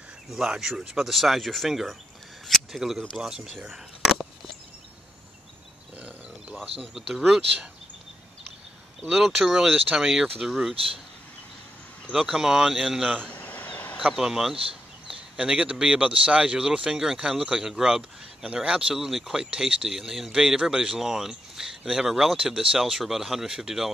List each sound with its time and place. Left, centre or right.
0.3 s speech: centre
2.4 s camera: centre
3.2 s speech: centre
5.9 s a sound: right
6.8 s speech: centre
9.0 s speech: centre
12.1 s speech: centre
13.3 s a sound: left
14.1 s speech: centre
18.4 s speech: right